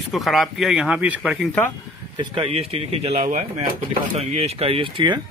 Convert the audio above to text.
इसको खराब किया। यहाँ भी स्पार्किंग था, इसका EST देखिए जला हुआ है, मैं आपको दिखाता हूँ। ये इसका EST है।